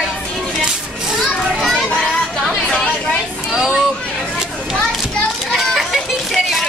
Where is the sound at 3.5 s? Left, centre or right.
Centre.